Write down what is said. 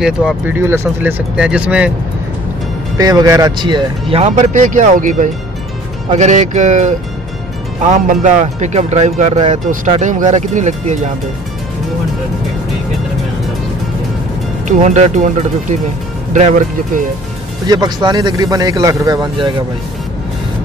तो आप PDO licence ले सकते हैं जिसमें पे वगैरह अच्छी है। यहाँ पर पे क्या होगी भाई, अगर एक आम बंदा पिकअप ड्राइव कर रहा है तो स्टार्टिंग वगैरह कितनी लगती है यहाँ पे? 250 के दरमियान लग सकती है। 200 250 में ड्राइवर की जो पे है, तो ये पाकिस्तानी तकरीबन 1 लाख रुपए बन जाएगा भाई।